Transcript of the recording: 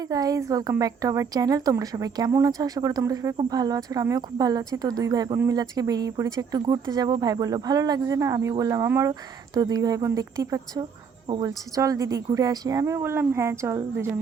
Guys, welcome back to our channel. তোমরা সবাই কেমন আছো? আশা করি তোমরা সবাই খুব ভালো আছো আর আমিও খুব ভালো আছি। তো দুই ভাই বোন মিলে আজকে বেরিয়ে পড়েছি, একটু ঘুরতে যাব। ভাই বললো ভালো লাগছে না, আমিও বললাম আমারও। তো দুই ভাই বোন দেখতেই পাচ্ছ, ও বলছে চল দিদি ঘুরে আসি, আমিও বললাম হ্যাঁ চল। দুজন।